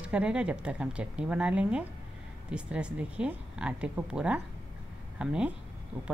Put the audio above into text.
करेगा जब तक हम चटनी बना लेंगे। तो इस तरह से देखिए आटे को पूरा हमने ऊपर।